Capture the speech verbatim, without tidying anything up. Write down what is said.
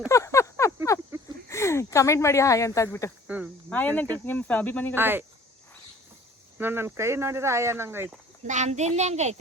Comment ಮಾಡಿ hi ಅಂತ ಅಂದ್ಬಿಟ್ಟು. ಹಾಯ್ ಅನ್ನಂಟಿ ನಿಮ್ಮ ಅಭಿಮಾನಿಗಳು. ಆಯ್ ನೋಡ್, ನನ್ ಕೈ ನೋಡಿದ್ರೆ ಆಯ್ ಅನ್ನಂಗೈತೆ. ನಂದಿಲ್ಲ ಹೆಂಗೈತೆ.